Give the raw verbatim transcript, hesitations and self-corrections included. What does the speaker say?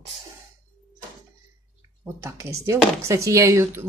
Вот так я сделала. Кстати, я ее